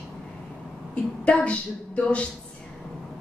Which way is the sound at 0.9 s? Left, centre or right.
Centre.